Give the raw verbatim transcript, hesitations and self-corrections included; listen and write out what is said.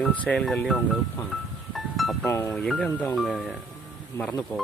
செயல்கள்லையும் அவங்க இருப்பாங்க. அப்புறம் எங்கேருந்து அவங்க மறந்து போவாங்க?